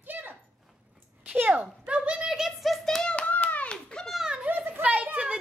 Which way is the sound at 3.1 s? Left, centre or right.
Centre.